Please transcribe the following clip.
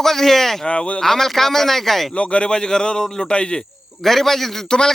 हे आम्हाला कामच नाही काय. लोक गरिबाची घरं लुटायचे. गरीबाची तुम्हाला.